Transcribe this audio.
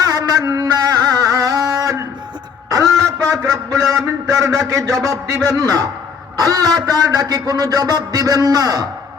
মান্নান। আল্লাহ পাক রব্বুল আলামিন তার ডাকে জবাব দিবেন না, আল্লাহ তার ডাকে কোনো জবাব দিবেন না।